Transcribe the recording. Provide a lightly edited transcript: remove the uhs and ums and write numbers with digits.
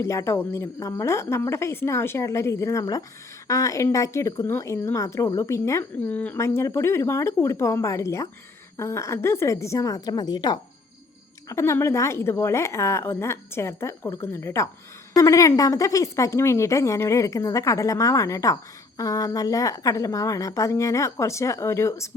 ഇല്ല കേട്ടോ ഒന്നിനും. നമ്മൾ നമ്മുടെ ഫേസിന് ആവശ്യമായിട്ടുള്ള രീതിയിൽ നമ്മൾ ഉണ്ടാക്കിയെടുക്കുന്നു എന്ന് മാത്രമേ ഉള്ളൂ. പിന്നെ മഞ്ഞൾപ്പൊടി ഒരുപാട് കൂടി പോകാൻ പാടില്ല, അത് ശ്രദ്ധിച്ചാൽ മാത്രം മതി കേട്ടോ. അപ്പം നമ്മളിതാ ഇതുപോലെ ഒന്ന് ചേർത്ത് കൊടുക്കുന്നുണ്ട് കേട്ടോ. നമ്മുടെ രണ്ടാമത്തെ ഫേസ് പാക്കിന് വേണ്ടിയിട്ട് ഞാനിവിടെ എടുക്കുന്നത് കടലമാവാണ് കേട്ടോ. നല്ല കടലമാവാണ്. അപ്പോൾ അത് ഞാൻ കുറച്ച് ഒരു